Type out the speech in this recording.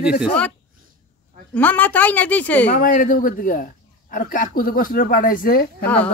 মামা তাই না দিছে। মামা এনে দেবো কোথেকে? আর কাকু তো কষ্ট করে পাঠাইছে।